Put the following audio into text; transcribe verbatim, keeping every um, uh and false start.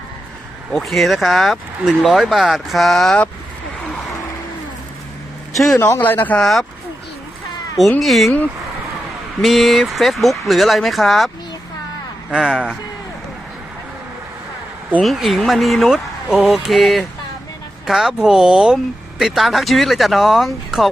โอเคนะครับ หนึ่งร้อย บาทครับ ชื่อน้องอะไรนะครับ อุ๋งอิงค่ะ อุ๋งอิง มี Facebook หรืออะไรไหมครับ มีค่ะ อ่า ชื่ออุ๋งอิงมณีนุชค่ะ อุ๋งอิงมณีนุชโอเค ตามด้วยนะคะ ครับผม ติดตามทั้งชีวิตเลยจ้ะน้องขอบ